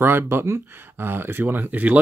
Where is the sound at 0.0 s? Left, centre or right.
Right.